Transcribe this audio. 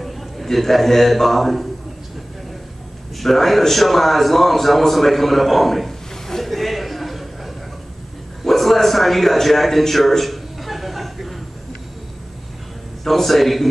Get that head bobbing. But I ain't going to shut my eyes long because I want somebody coming up on me. When's the last time you got jacked in church? Don't say